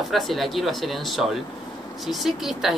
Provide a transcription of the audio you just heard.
Frase la quiero hacer en sol, si sé que esta